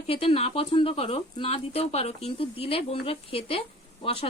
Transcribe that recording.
খেতে না পছন্দ করো না দিতেও পারো, কিন্তু দিলে বন্ধুরা খেতে অসাধারণ।